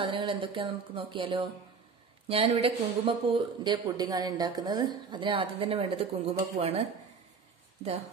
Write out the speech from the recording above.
സാധനങ്ങൾ എന്തൊക്കെയാണെന്ന് നമുക്ക് നോക്കിയാലോ. ഞാനിവിടെ കുങ്കുമപ്പൂവിന്റെ പുഡിങ്ങാണ് ഉണ്ടാക്കുന്നത്. അതിന് ആദ്യം തന്നെ വേണ്ടത് കുങ്കുമപ്പൂവാണ്. ഇതാ.